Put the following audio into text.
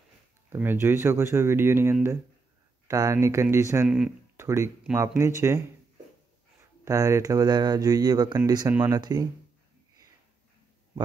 તમે જોઈ શકો છો વિડીયોની અંદર ટાયરની કન્ડિશન થોડીક માપની છે. ટાયર એટલા બધા જોઈએ એવા કન્ડિશનમાં નથી.